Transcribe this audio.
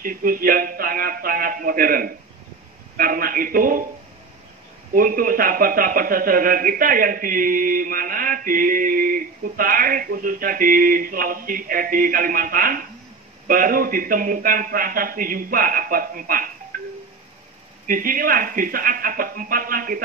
Situs yang sangat-sangat modern. Karena itu, untuk sahabat-sahabat saudara kita yang di mana di Kutai, khususnya di Sulawesi, di Kalimantan, baru ditemukan prasasti Yupa abad 4. Disinilah, di saat abad 4 lah kita.